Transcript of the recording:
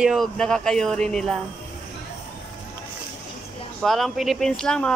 Nakakayori nila. Parang Philippines lang, mga.